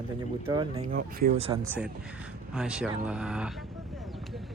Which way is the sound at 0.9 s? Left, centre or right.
Right.